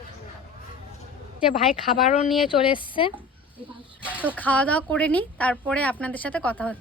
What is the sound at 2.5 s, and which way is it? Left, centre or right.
Speech, centre.